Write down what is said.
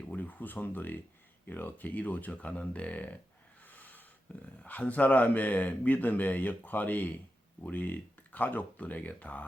우리 후손들이 이렇게 이루어져 가는데 한 사람의 믿음의 역할이 우리 가족들에게 다.